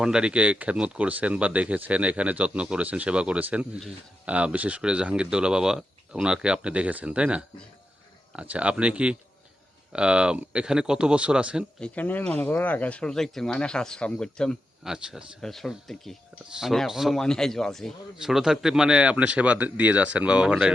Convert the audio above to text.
ভান্ডারীকে খেদমত করেছেন বা দেখেছেন, এখানে যত্ন করেছেন, সেবা করেছেন। বিশেষ করে জাহাঙ্গীর দৌলা বাবা, ওনাকে আপনি দেখেছেন, তাই না? আচ্ছা, আপনি কি এখানে কত বছর আছেন? এখানে মনে করো আগে ছোট দেখতে মানে কাজ কাম করতাম। আচ্ছা আচ্ছা। ছোট থেকে মানে এখনো মানে আইজো আছি। ছোট থাকতে মানে আপনি সেবা দিয়ে যাচ্ছেন বাবা ভান্ডারী।